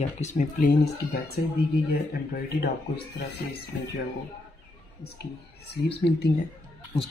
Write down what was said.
आपको इसमें प्लेन इसकी बैक साइड दी गई है, एम्ब्रॉयडर्ड आपको इस तरह से इसमें जो है वो इसकी स्लीव्स मिलती हैं।